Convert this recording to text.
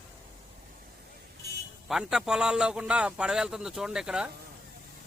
పంట పొలాల్లో కూడా పడవ వెళ్తుంది చూడండి ఇక్కడ.